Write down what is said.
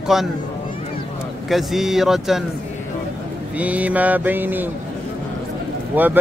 كثيرة فيما بيني.